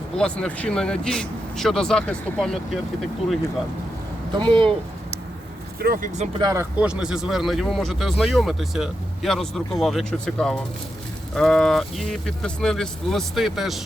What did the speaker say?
Власне, вчинення дій щодо захисту пам'ятки архітектури "Гігант". Тому в трьох екземплярах кожне зі звернень ви можете ознайомитися. Я роздрукував, якщо цікаво. І підписні листи теж.